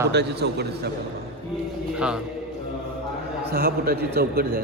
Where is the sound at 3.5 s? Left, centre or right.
Right.